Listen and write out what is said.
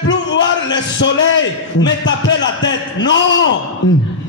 Plus voir le soleil me taper la tête. Non.